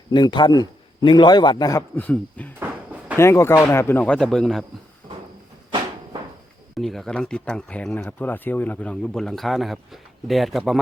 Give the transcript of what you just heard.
1,100 วัตต์นะครับ แฮงกว่าเก่านะครับพี่น้องก็จะเบิ่งนะครับ นี่ก็กำลังติดตั้งแผงนะครับโซลาร์เซลล์อยู่นะพี่น้องอยู่บนหลังคานะครับ แดดก็ประมาณ